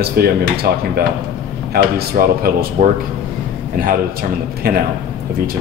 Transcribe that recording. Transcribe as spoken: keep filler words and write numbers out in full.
This video I'm going to be talking about how these throttle pedals work and how to determine the pinout of each of